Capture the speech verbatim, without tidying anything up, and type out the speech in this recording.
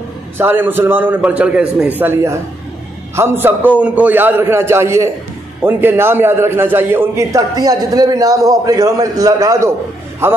सारे मुसलमानों ने बढ़ चढ़ कर इसमें हिस्सा लिया है। हम सबको उनको याद रखना चाहिए, उनके नाम याद रखना चाहिए, उनकी तख्तियाँ जितने भी नाम हो अपने घरों में लगा दो। हम।